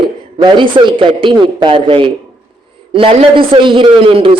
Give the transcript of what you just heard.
வரிசை கட்டி நிற்பார்கள். நல்லது செய்கிறேன் என்று.